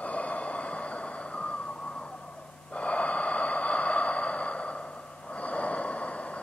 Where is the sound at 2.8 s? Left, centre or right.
Left.